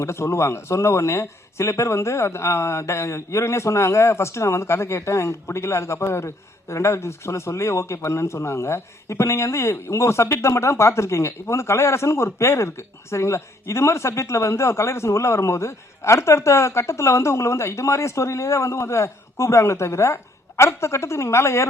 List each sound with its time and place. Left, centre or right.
0.0 s speech: left